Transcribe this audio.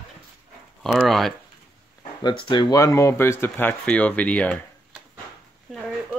All right, let's do one more booster pack for your video. No.